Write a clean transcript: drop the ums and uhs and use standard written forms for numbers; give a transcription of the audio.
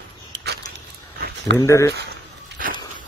ഇതിന്റെ ഒരു